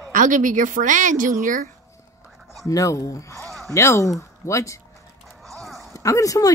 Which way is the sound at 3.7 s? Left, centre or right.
Left.